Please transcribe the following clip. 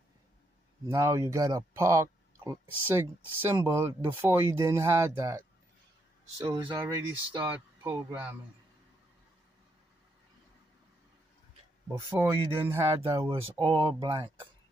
Now you got a park symbol. Before you didn't have that. So it's already start programming. Before you didn't have that, it was all blank.